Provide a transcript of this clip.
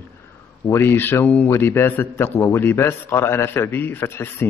وريشا ولباس التقوى. ولباس قرأ نافع بفتح السين.